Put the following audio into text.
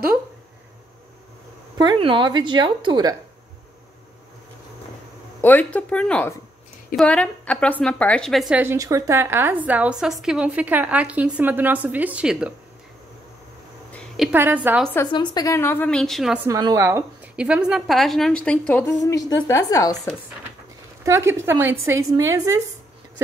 Por 9 de altura. 8 por 9. E agora, a próxima parte vai ser a gente cortar as alças que vão ficar aqui em cima do nosso vestido. E para as alças, vamos pegar novamente o nosso manual e vamos na página onde tem todas as medidas das alças. Então, aqui para o tamanho de 6 meses, você